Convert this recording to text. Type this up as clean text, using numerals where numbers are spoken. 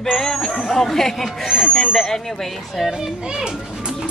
Okay. And anyway, sir.